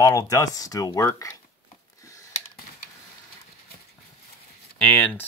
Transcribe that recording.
Model does still work. And